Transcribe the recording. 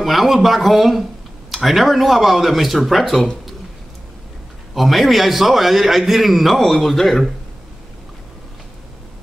When I was back home, I never knew about the Mr. Pretzel. Or maybe I saw it, I didn't know it was there.